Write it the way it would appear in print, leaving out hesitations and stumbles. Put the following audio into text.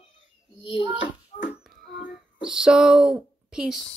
Yeah. So, peace.